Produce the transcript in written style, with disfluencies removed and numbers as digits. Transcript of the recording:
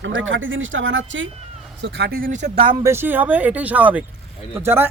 আমরা এই খাঁটি জিনিসটা বানাচ্ছি, তো খাঁটি জিনিসের দাম বেশি হবে, এটাই স্বাভাবিক। তো যারা